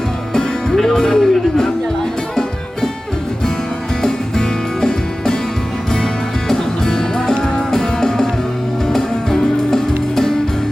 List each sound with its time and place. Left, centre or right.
0.3 s music: centre
1.0 s speech: left
4.0 s music: centre
6.5 s music: centre